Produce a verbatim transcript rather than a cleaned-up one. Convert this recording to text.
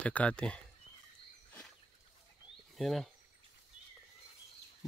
Tecate. Miren.